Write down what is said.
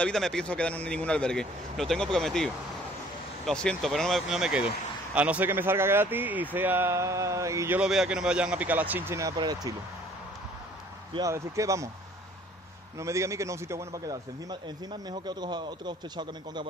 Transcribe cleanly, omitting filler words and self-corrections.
Vida me pienso quedar en ningún albergue. Lo tengo prometido. Lo siento, pero no me quedo. A no ser que me salga gratis y yo lo vea que no me vayan a picar las chinches ni nada por el estilo. Ya, a decir que vamos. No me diga a mí que no es un sitio bueno para quedarse. Encima es mejor que otros techados que me he encontrado.